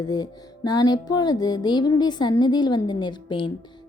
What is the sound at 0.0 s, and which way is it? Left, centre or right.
Music, centre.